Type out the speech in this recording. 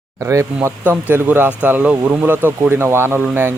రేపు మొత్తం తెలుగు రాష్ట్రాలలో ఉరుములతో కూడిన వానలున్నాయని.